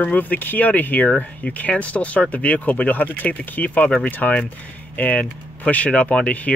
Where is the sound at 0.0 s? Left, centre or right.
Left.